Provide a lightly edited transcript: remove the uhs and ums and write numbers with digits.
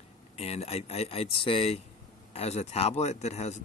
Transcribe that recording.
And I'd say as a tablet that has